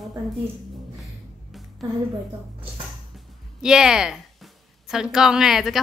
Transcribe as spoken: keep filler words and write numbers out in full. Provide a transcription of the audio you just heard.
单地，它还是不会动。耶，成功哎，这个。